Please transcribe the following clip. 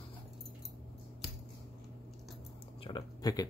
Try to pick it.